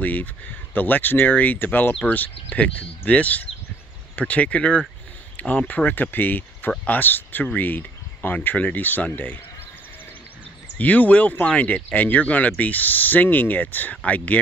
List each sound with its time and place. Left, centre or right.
0.0 s speech: left
10.8 s speech: left